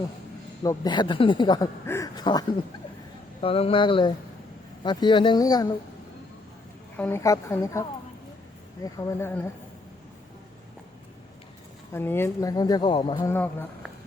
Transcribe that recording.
หลบแดดตรงนี้ก่อน ร้อน ร้อนมากๆเลย มาพี่มาทางนี้ก่อนลูก ทางนี้ครับทางนี้ครับ ให้เขาไม่ได้นะ อันนี้นักท่องเที่ยวก็ออกมาข้างนอกแล้ว